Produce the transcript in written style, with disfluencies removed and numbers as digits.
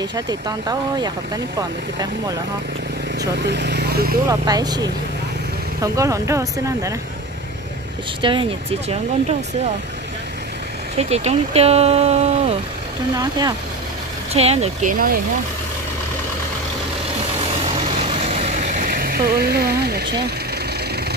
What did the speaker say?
Sẽ thì toàn tao giờ học tao đi bỏ thì phải không một là ha chỗ từ từ là bay xì không có lòng trâu xí nào đấy nè chỉ cho nhà chỉ con trâu xí rồi sẽ chỉ chống đi tiêu cho nó theo xe được kia nó đi ha. Tôi luôn được xe.